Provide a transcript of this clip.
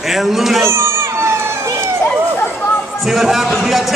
And Luna. See what happens. We got